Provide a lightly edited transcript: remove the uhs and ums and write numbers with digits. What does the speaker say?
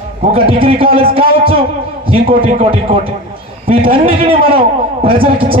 ఒక degree college కావచ్చు, ఇంకోటి ఇంకోటి ఇంకోటి, వీటన్నిటిని మనం ప్రజలకి.